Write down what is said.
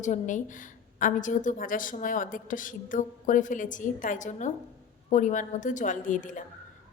নেই। আমি যেহেতু ভাজার সময় অর্ধেকটা সিদ্ধ করে ফেলেছি, তাই জন্য পরিমাণ মতো জল দিয়ে দিলাম।